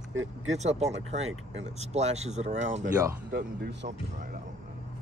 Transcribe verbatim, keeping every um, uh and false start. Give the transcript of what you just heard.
It gets up on the crank and it splashes it around and Yeah. it doesn't do something right. I don't know.